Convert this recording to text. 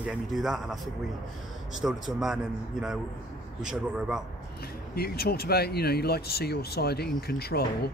Game you do that, and I think we stood it to a man, and we showed what we're about. You talked about, you like to see your side in control.